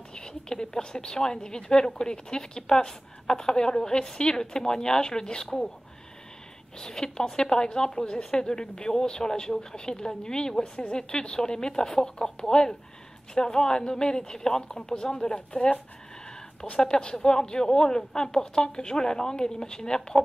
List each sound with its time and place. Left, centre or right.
0.1 s a woman's voice: left
6.8 s a woman's voice: left
15.3 s speech: left
16.8 s a woman's voice: left